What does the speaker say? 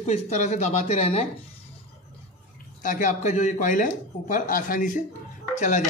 इसको इस तरह से दबाते रहना है ताकि आपका जो ये कॉइल है ऊपर आसानी से चला जाए।